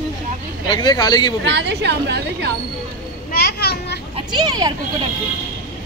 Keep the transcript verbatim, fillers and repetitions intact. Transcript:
रख दे, खा लेगी वो। राधे श्याम, राधे श्याम। मैं खाऊंगा। अच्छी है यार कोकोनट।